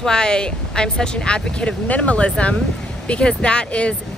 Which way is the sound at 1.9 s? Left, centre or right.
Left.